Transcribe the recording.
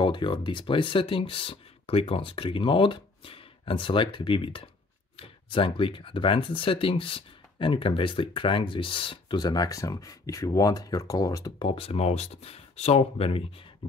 Go to your display settings, click on screen mode and select vivid. Then click advanced settings, and you can basically crank this to the maximum if you want your colors to pop the most. So when we